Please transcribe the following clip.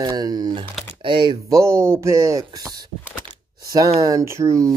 A Vulpix Sandshrew.